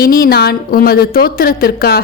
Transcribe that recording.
இனி நான் உமது தோத்திரத்திற்காக.